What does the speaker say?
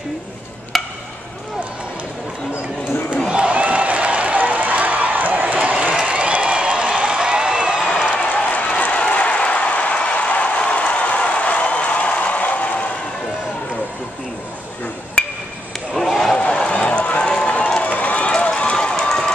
15 serving.